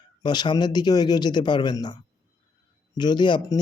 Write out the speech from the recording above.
বা সামনের দিকেও এগিয়ে যেতে পারবেন না। যদি আপনি।